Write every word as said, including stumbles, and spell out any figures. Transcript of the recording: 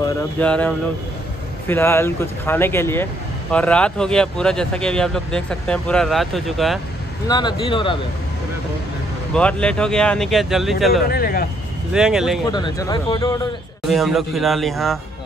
और अब जा रहे हैं हम लोग फ़िलहाल कुछ खाने के लिए। और रात हो गया पूरा, जैसा कि अभी आप लोग देख सकते हैं पूरा रात हो चुका है। ना ना दिन हो रहा है, बहुत लेट हो गया अनिकेत, जल्दी चलो। लेंगे लेंगे फोटो नहीं, चलो फोटो वोटो। अभी हम लोग फिलहाल यहाँ।